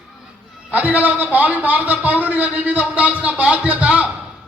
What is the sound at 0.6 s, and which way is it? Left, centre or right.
A man's voice, right.